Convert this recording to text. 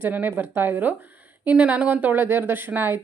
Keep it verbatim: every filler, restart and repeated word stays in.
ಜನನೇ ಬರ್ತಾಯಿದ್ರು. ಇನ್ನು ನನಗಂತೂ ಒಳ್ಳೆ ದೇವ್ರ ದರ್ಶನ ಆಯಿತು.